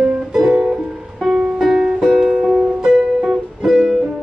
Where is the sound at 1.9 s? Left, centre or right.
Centre.